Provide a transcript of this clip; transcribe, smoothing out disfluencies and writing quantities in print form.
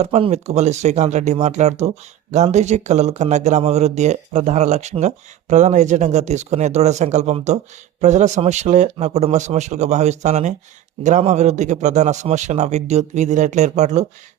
సర్పంచ్ మెత్కుపల్లి శ్రీకాంత్ రెడ్డి మాట్లాడుతూ గాంధీజీ కలలు కన్నా గ్రామాభివృద్ధి ప్రధాన లక్ష్యంగా, ప్రధాన ఎజెండాగా తీసుకునే దృఢ సంకల్పంతో ప్రజల సమస్యలే నా కుటుంబ సమస్యలుగా భావిస్తానని, గ్రామాభివృద్ధికి ప్రధాన సమస్య నా విద్యుత్, వీధి లైట్ల ఏర్పాట్లు.